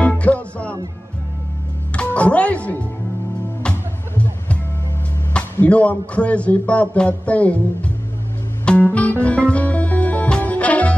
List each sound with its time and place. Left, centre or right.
0.0 s music: centre
2.0 s speech: centre
5.6 s speech: centre
8.6 s music: centre